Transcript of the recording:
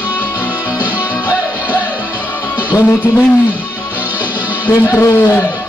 Vă mulțumim pentru